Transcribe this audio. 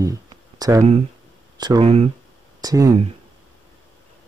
Tan, tun, tin.